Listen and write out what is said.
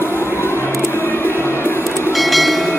(no speech)